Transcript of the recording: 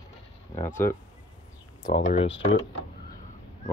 That's it. That's all there is to it.